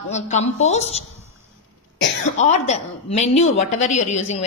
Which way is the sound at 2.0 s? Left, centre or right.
Centre.